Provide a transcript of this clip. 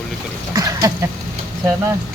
올릴 거니까. 저는.